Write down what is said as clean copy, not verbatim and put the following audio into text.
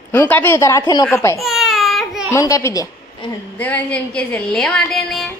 હું કાપી દઉં, તારા હાથે નો કપાય, મન કાપી દે. દેવાંશી એમ કે છે લેવા દે ને.